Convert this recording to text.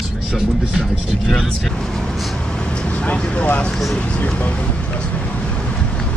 Someone decides to Make it the last for the easier bone trust me.